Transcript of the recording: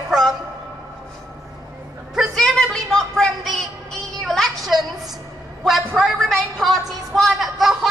From? Presumably not from the EU elections, where pro-Remain parties won the